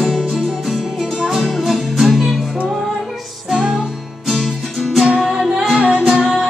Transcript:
Did you miss me while you were looking for yourself? Na na na.